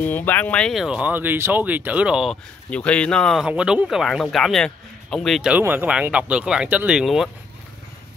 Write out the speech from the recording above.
Bán máy rồi họ ghi số ghi chữ rồi nhiều khi nó không có đúng, các bạn thông cảm nha. Ông ghi chữ mà các bạn đọc được các bạn chết liền luôn á.